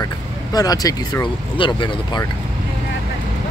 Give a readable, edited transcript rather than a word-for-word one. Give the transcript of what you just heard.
But I'll take you through a little bit of the park.